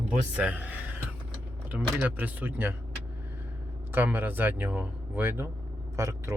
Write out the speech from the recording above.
Bose. Автомобіля присутня камера заднього виду, парктронік.